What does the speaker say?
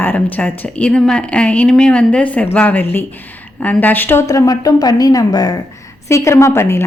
ஆரம்பிச்சாச்சு. இனிமே வந்து செவ்வாய் வெள்ளி அந்த அஷ்டோத்திரம் மட்டும் பண்ணி நம்ம சீக்கிரமாக பண்ணிடலாம்.